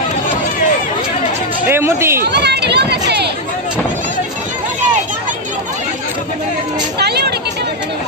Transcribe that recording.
ஏய் மூர்த்தி.